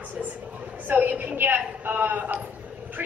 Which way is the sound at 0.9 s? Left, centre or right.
Right.